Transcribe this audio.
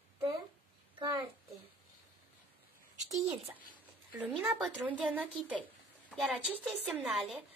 T. Carte. Știința. Lumina pătrunde în ochii tăi, iar aceste semnale